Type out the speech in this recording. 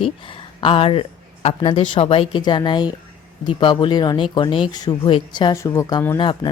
আর আপনাদের সবাইকে জানাই দীপাবলির অনেক অনেক শুভেচ্ছা, শুভকামনা। আপনারা।